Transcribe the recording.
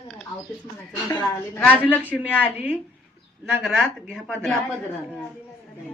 अहो, तेच म्हणायचं नंतर आले ना. राजलक्ष्मी आली नगरात, घ्या पदरात. घ्या पदरात.